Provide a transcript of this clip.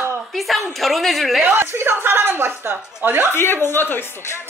삐상 결혼해줄래? 휘성 사랑은 맛있다. 아니야? 뒤에 뭔가 더 있어.